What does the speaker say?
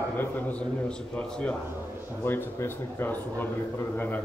Lepa jedna zanimljiva situacija, dvojica pesnika su dobili prve dve nagrade.